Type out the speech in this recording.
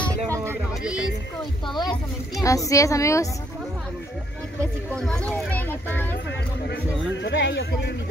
Marisco y todo eso, ¿me entiendes? Así es, amigos. Y pues si consumen y todo eso.